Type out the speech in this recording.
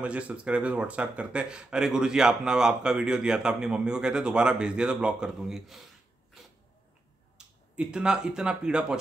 मुझे subscribers WhatsApp करते हैं, अरे गुरुजी आपना आपका वीडियो दिया था अपनी मम्मी को, कहते दोबारा भेज दिया तो ब्लॉक कर दूंगी। इतना इतना पीड़ा पहुंचा।